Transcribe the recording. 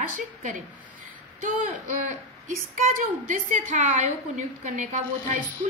करे। तो इसका जो उद्देश्य था आयोग को नियुक्त करने का वो था स्कूल।